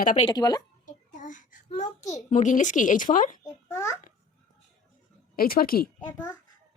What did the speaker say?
তারপরে এটা কি বলো? মুরগি। মুরগি ইংলিশ কি? H for? H for কি?